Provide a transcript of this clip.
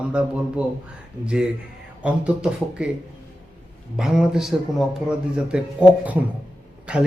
আমরা বলবো যে অন্ততপক্ষে বাংলাদেশের কোনো অপরাধী যাতে কখনো খালি।